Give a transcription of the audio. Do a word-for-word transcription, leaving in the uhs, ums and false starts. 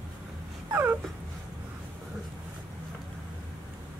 (no speech)